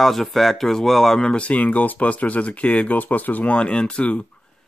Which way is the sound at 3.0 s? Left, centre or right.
Left.